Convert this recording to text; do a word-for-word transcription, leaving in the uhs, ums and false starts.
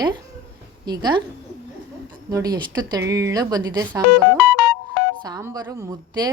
ಈಗ ನೋಡಿ ಎಷ್ಟು ತೆಳ್ಳಗೆ ಬಂದಿದೆ ಸಾಂಬಾರು. ಸಾಂಬಾರು ಮುದ್ದೆ.